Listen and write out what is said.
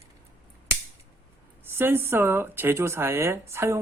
센서 제조사의 사용.